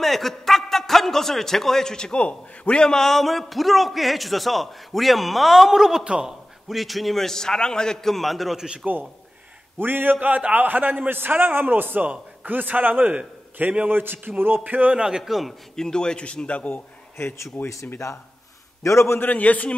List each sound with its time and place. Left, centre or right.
0.0 s a man's voice: centre
2.1 s a man's voice: left; by 6.0 s centre
6.0 s speech: centre
6.7 s a man's voice: centre
8.5 s speech: centre
9.8 s a man's voice: right
10.2 s a man's voice: right
15.0 s a man's voice: centre
15.2 s a man's voice: centre
15.7 s a man's voice: centre; by 16.8 s left
17.9 s a man's voice: left
19.1 s a man's voice: left